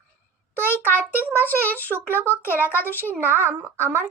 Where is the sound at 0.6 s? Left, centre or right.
Right.